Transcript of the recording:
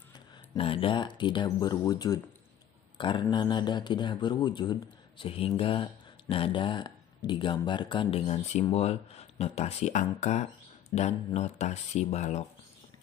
Nada tidak berwujud. Karena nada tidak berwujud, sehingga nada digambarkan dengan simbol notasi angka dan notasi balok.